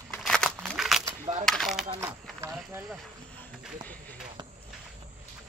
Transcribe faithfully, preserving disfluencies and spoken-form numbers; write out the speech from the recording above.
बारह।